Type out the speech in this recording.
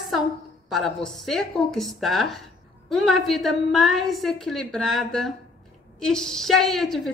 Para você conquistar uma vida mais equilibrada e cheia de